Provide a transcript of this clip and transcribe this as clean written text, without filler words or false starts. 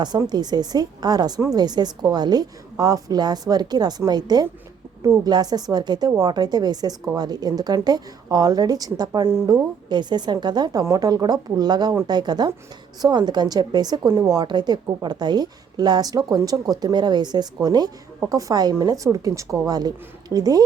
రసం తీసేసి ఆ రసం వేసేసుకోవాలి. హాఫ్ గ్లాస్ వరకు రసం అయితే 2 గ్లాసెస్ వరకు అయితే వాటర్ అయితే వేసేసుకోవాలి. ఎందుకంటే ఆల్రెడీ చింతపండు వేసేసాం కదా, టమోటాలు కూడా పుల్లగా ఉంటాయి కదా, సో అందుకని చెప్పేసి కొన్ని వాటర్ అయితే ఎక్కువ పడతాయి. లాస్ట్లో కొంచెం కొత్తిమీర వేసేసుకొని ఒక 5 మినిట్స్ ఉడికించుకోవాలి. ఇది.